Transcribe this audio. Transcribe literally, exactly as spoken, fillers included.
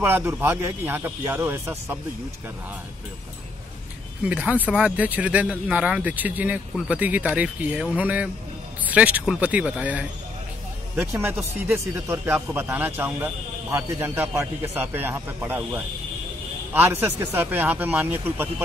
बड़ा दुर्भाग्य है कि यहाँ का पीआरओ ऐसा शब्द यूज कर रहा है, प्रयोग कर रहा है। विधानसभा अध्यक्ष हृदय नारायण दीक्षित जी ने कुलपति की तारीफ की है, उन्होंने श्रेष्ठ कुलपति बताया है। देखिए, मैं तो सीधे सीधे तौर पे आपको बताना चाहूंगा, भारतीय जनता पार्टी के सर पे यहाँ पे पड़ा हुआ है, आरएसएस के सर पे यहाँ पे माननीय कुलपति।